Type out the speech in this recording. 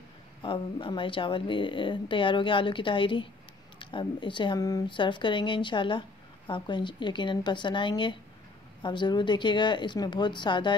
अब हमारे चावल भी तैयार हो गया, आलू की तहारी। अब इसे हम सर्व करेंगे इंशाल्लाह। आपको यकीनन पसंद आएंगे, आप ज़रूर देखिएगा। इसमें बहुत सादा।